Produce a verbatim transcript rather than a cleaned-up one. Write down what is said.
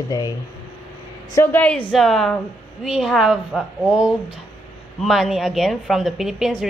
Today. So guys, uh, we have uh, old money again from the Philippines.